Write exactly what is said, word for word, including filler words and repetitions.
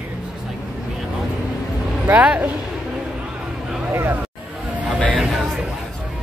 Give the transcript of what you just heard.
Right? My van has the last one.